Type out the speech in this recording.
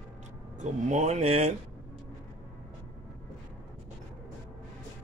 Good morning.